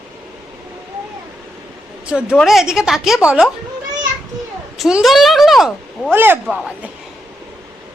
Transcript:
জোরে এদিকে তাকিয়ে বলো। সুন্দর লাগলো? ওলে বাবালে।